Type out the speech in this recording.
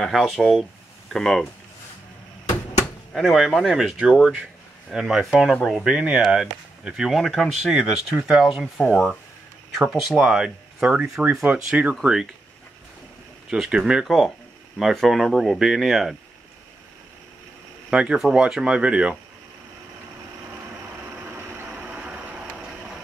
A household commode. Anyway, my name is George, and my phone number will be in the ad. If you want to come see this 2004 triple slide 33-foot Cedar Creek, just give me a call. My phone number will be in the ad. Thank you for watching my video.